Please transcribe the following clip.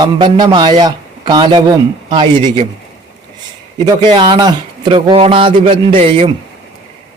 സമ്പന്നമായ കാലവും ആയിരിക്കും. ഇതൊക്കെയാണ് ത്രികോണാധിപന്റെയും.